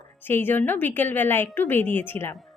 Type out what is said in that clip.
সেই জন্য বিকেলবেলা একটু বেরিয়েছিলাম।